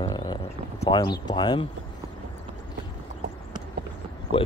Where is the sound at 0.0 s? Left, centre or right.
Centre.